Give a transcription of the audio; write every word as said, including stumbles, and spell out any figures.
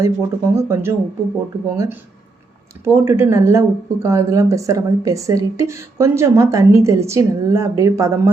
மாதிரி போட்டுக்கோங்க. கொஞ்சம் உப்பு போட்டுக்கோங்க. போட்டுட்டு நல்லா உப்பு கா இதெல்லாம் பெசற மாதிரி பெசரிட்டு கொஞ்சமாக தண்ணி தெளித்து நல்லா அப்படியே பதமாக.